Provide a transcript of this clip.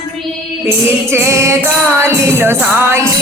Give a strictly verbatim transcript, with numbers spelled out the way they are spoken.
పీల్చే గాలిలో సాయి.